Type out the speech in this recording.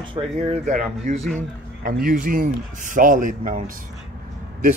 Right here that I'm using solid mounts. This